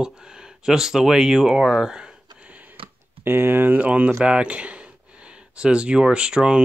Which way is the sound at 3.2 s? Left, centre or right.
Right.